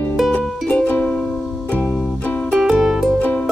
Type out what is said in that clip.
(no speech)